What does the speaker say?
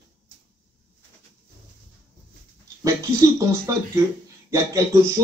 Mais qui s'il constate qu'il y a quelque chose.